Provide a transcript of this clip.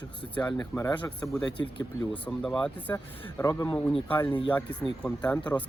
Соціальних мережах, це буде тільки плюсом даватися. Робимо унікальний якісний контент.